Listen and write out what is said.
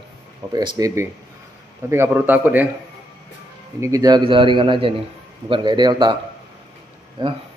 PSBB. Tapi nggak perlu takut ya. Ini gejala-gejala ringan aja nih, bukan kayak Delta. Ya.